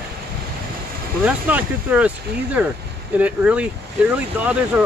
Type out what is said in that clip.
Well, that's not good for us either. And it really bothers our